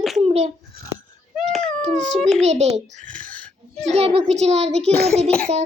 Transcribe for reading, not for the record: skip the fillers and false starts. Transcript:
Bakın buraya. Bu nasıl bir bebek? Diğer bakıcılardaki o bebek daha